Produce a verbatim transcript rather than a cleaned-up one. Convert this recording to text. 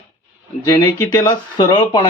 जेणे की त्याला सरळपणा.